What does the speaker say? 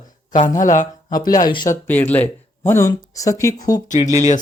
कान्हाला आपल्या आयुष्यात पेरलंय, म्हणून सखी खूप चिडलेली असते.